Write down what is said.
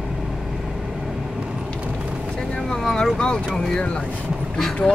ကျန်းကျန်းမာမာငါတို့ကောင်းကြောင်နေတဲ့လိုင်းဒီတော့။